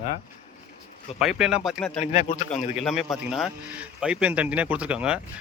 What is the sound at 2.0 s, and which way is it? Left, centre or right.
Speech, left.